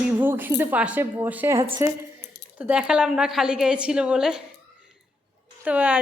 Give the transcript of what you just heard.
বিভু কিন্তু পাশে বসে আছে, তো দেখালাম না, খালি গায়ে ছিল বলে। তো আর।